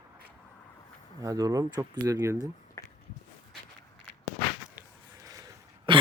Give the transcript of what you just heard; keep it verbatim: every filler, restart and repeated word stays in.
Hadi oğlum, çok güzel geldin.